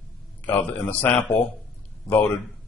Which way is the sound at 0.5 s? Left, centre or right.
Left.